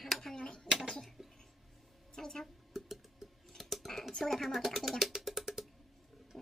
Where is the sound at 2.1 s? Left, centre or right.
Centre.